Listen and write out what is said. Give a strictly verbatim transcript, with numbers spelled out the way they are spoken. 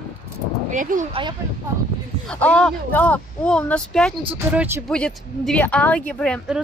А я пила, а я пою. А, да, о, у нас в пятницу, короче, будет две алгебры.